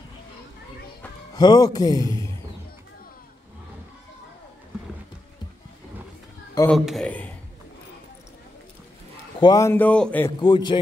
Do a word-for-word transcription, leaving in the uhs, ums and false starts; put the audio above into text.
Ok. Ok. Cuando escuchen.